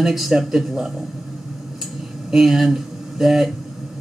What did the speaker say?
Unaccepted level. And that.